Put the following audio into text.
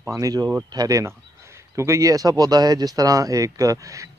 पानी जो है वो ठहरे ना, क्योंकि ये ऐसा पौधा है जिस तरह एक।